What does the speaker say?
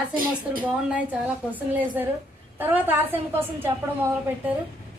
RCM వస్తువులు బాగున్నాయి, చాలా క్వశ్చన్లు వేశారు. తర్వాత ఆర్సీఎం కోసం చెప్పడం మొదలు పెట్టారు.